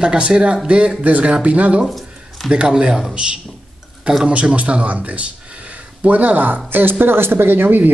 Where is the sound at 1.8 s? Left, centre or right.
Centre.